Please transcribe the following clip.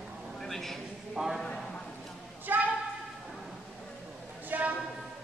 Finish. Jump. Jump.